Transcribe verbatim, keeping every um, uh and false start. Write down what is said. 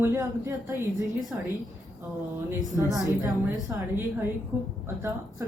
मुली अगदी आता इझिली साडी अं, नेसतात आणि त्यामुळे साडी ही खूप आता.